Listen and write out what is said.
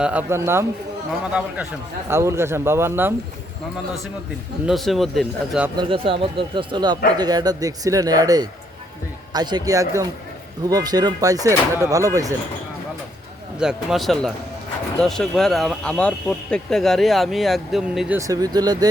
আপনার নাম? মোহাম্মদ আবুল কাশেম। আবুল কাসেম। বাবার নাম? মোহাম্মদ নসিমউদ্দিন। নসিমউদ্দিন। আচ্ছা, আপনার কাছে আমার দরখাস্ত হলো, আপনি যে গাড়িটা দেখছিলেন অ্যাডে, আইসে কি একদম হুবহু সেরম পাইছেন না এটা ভালো পাইছেন? হ্যাঁ, ভালো। যাক, মার্শাল্লাহ। দর্শক ভাইয়ের, আমার প্রত্যেকটা গাড়ি আমি একদম নিজে ছবি তুলে দেই।